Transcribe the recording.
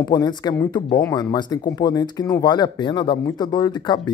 Componentes que é muito bom, mano, mas tem componente que não vale a pena, dá muita dor de cabeça.